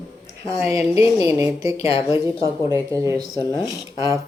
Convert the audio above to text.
Hi అండి, నేనైతే cabbage pakodi అయితే చేస్తున్నా. హాఫ్.